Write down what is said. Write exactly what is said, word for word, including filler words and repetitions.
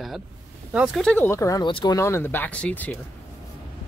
Now let's go take a look around at what's going on in the back seats here.